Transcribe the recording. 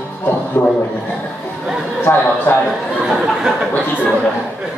จะรวยกว่านี้ ใช่ครับใช่ ผมก็คิดอยู่เหมือนกัน